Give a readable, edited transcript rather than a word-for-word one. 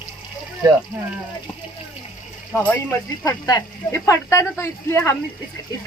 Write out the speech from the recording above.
क्या? हाँ। बाबा, ये मस्जिद फटता है, ये फटता है ना, तो इसलिए हम इस।